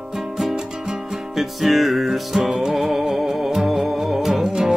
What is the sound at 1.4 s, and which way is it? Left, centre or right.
Music, centre.